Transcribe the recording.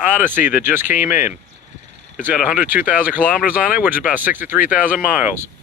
Odyssey that just came in. It's got 102,000 kilometers on it, which is about 63,000 miles.